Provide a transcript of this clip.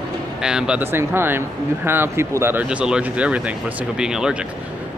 And but at the same time, you have people that are just allergic to everything for the sake of being allergic.